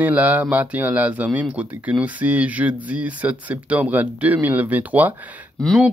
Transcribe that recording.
La, maten an la zanmi m, kote ke nou se jedi 7 septanm 2023, nou.